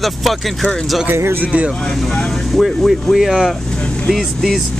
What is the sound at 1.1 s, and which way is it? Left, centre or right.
Speech, right.